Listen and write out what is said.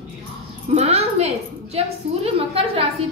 माह में जब सूर्य मकर राशि।